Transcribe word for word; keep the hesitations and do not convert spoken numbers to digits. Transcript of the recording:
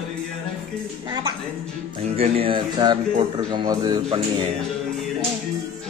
இங்கே நீ சேர் போட்டிருக்கும் போது பண்ணியே.